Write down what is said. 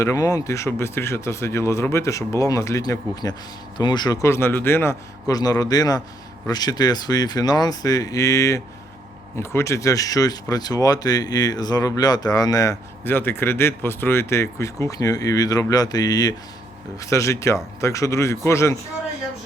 Ремонт і щоб швидше це все діло зробити, щоб була в нас літня кухня. Тому що кожна людина, кожна родина розчитує свої фінанси і хочеться щось працювати і заробляти, а не взяти кредит, построїти якусь кухню і відробляти її все життя. Так що, друзі, кожен. Вчора я вже.